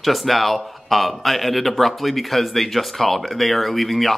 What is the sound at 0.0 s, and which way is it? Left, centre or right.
Speech, centre.